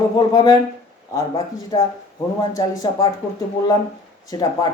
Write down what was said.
ফল পাবেন। আর বাকি যেটা হনুমান চালিসা পাঠ করতে বললাম সেটা পাঠ।